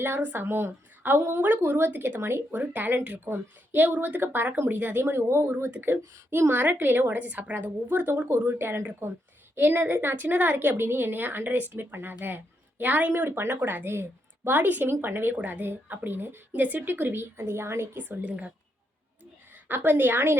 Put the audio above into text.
எல்லாரும் சமம். அவங்கவுங்களுக்கு உருவத்துக்கு ஏற்ற மாதிரி ஒரு டேலண்ட் இருக்கும். என் உருவத்துக்கு பறக்க முடியுது, அதே மாதிரி உன் உருவத்துக்கு நீ மரக்கிளையில உடச்சி சாப்பிட்றாத. ஒவ்வொருத்தவங்களுக்கும் ஒரு ஒரு டேலண்ட் இருக்கும். என்னது நான் சின்னதாக இருக்கேன் அப்படின்னு என்னைய அண்டர் எஸ்டிமேட் பண்ணாத, யாரையுமே இப்படி பண்ணக்கூடாது, பாடி ஷேமிங் பண்ணவே கூடாது அப்படின்னு இந்த சிட்டுக்குருவி அந்த யானைக்கு சொல்லுதுங்க. அப்போ இந்த யானை.